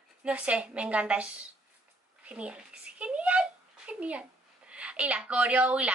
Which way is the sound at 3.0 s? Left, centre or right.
Right.